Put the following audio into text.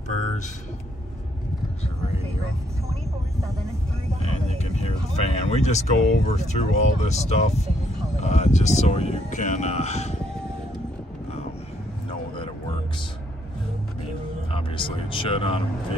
There's the radio. And you can hear the fan. We just go over through all this stuff just so you can know that it works. I mean, obviously it should on a